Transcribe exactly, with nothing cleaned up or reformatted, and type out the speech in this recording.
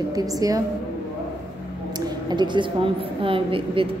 Adjectives here. Adjectives formed uh, with, with.